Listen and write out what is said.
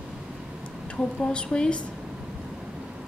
Top boss waist.